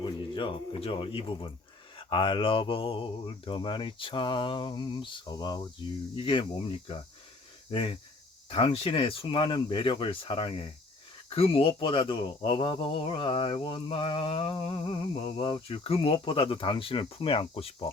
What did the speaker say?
부분이죠. 그죠? 이 부분. I love all the many charms about you. 이게 뭡니까? 네, 당신의 수많은 매력을 사랑해. 그 무엇보다도 above all I want my arm about you. 그 무엇보다도 당신을 품에 안고 싶어.